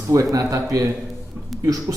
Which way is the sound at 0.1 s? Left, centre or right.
Right.